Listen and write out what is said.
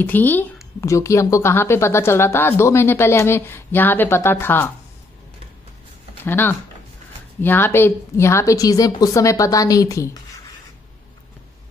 थी, जो कि हमको कहाँ पे पता चल रहा था, 2 महीने पहले हमें यहाँ पे पता था, है ना। यहाँ पे चीजें उस समय पता नहीं थी।